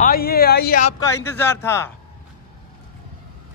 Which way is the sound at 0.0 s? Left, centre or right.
Left.